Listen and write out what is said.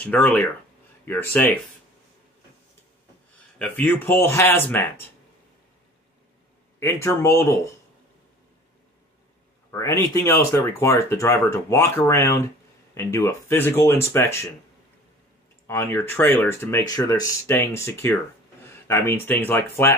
Earlier, you're safe. If you pull hazmat, intermodal, or anything else that requires the driver to walk around and do a physical inspection on your trailers to make sure they're staying secure. That means things like flat